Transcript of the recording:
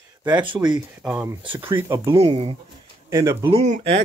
They actually secrete a bloom, and the bloom